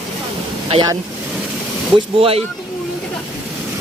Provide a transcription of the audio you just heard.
Ayan. Buwis buhay.